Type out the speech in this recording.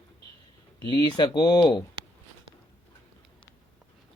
လီသၵူဝ်း။